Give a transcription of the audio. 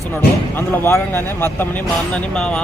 అందులో భాగంగానే మా అత్తమ్మని, మా అన్నని, మా